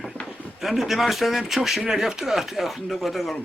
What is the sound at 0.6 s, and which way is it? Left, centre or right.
Speech, centre.